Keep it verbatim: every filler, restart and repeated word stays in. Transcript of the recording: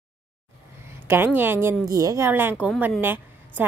Cả nhà nhìn dĩa rau lang của mình nè.